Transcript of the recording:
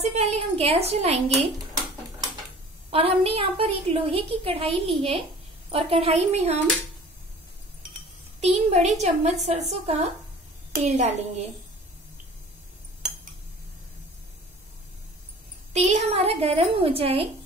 सबसे पहले हम गैस जलाएंगे और हमने यहाँ पर एक लोहे की कढ़ाई ली है और कढ़ाई में हम 3 बड़े चम्मच सरसों का तेल डालेंगे। तेल हमारा गर्म हो जाए।